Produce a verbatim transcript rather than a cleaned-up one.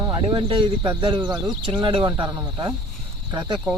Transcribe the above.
అడవి అంటే ఇది పెద్ద అడవి కాదు, చిన్న అడవి అంటారు అనమాట. ఇక్కడైతే.